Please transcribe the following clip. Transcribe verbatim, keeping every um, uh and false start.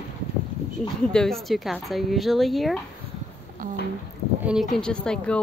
Those two cats are usually here. Um, and you can just like go.